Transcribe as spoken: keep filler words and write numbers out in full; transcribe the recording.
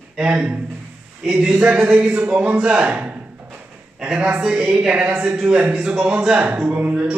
N. এই দুই জায়গা থেকে কিছু কমন যায়? এখানে আছে এইট, এখানে আছে টু এন, কিছু কমন যায়? টু কমন যায়।